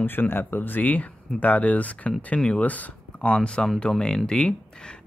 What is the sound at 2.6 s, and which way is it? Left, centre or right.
Speech, left.